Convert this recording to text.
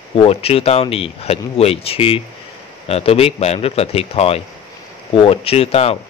我知道你很委屈. Tôi biết bạn rất là thiệt thòi. 我知道.